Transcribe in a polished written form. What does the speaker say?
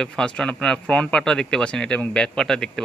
First one আপনারা front পার্টটা দেখতে পাচ্ছেন এটা, এবং ব্যাক পার্টটা দেখতে।